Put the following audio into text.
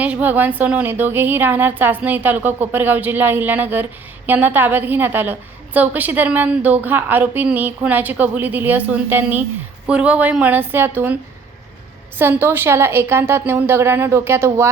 भगवान सोनवणे, दोघेही राहणार चासनई, तालुका कोपरगाव, जिल्हा अहिल्यानगर यांना ताब्यात घेण्यात आलं. चौकशी दरम्यान दोघा आरोपींनी खुनाची कबुली दिली असून त्यांनी पूर्ववैमनस्यातून संतोष याला एकांतात नेऊन दगडानं डोक्यात वार.